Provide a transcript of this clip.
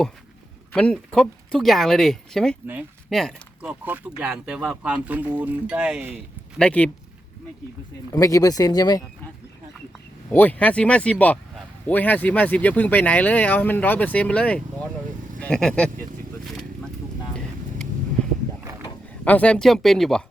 มันครบทุกอย่างเลยดิใช่ไหม ไหน เนี่ย ก็ครบทุกอย่างแต่ว่าความสมบูรณ์ได้ ได้กี่ ไม่กี่เปอร์เซ็นต์ ไม่กี่เปอร์เซ็นต์ใช่ไหม ครับ50 50 โอ้ย50 50บ่ ครับ โอ้ย50 50อย่าเพิ่งไปไหนเลย เอาให้มัน100%ไปเลย ร้อนเลย ได้70%มาชุบน้ำจับได้ เอาแซมเชื่อมเป็นอยู่บ่